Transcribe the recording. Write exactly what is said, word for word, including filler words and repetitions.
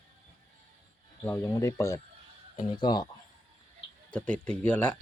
เรายังไม่ได้เปิด อันนี้ก็ จะติดสี่เดือนแล้ว